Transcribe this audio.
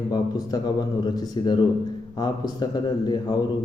ಎಂಬ ಪುಸ್ತಕವನ್ನು ರಚಿಸಿದರು. ಆ ಪುಸ್ತಕದಲ್ಲಿ ಅವರು.